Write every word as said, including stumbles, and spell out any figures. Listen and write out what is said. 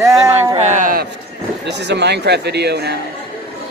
Play Minecraft. This is a Minecraft video now.